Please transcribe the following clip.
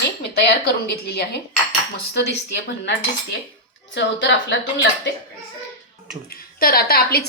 मी तयार करून घेतलेली आहे. मस्त दिसतीये, भन्नाट दिसतीये, चव तर अफलातून लागते. तर आता आपली.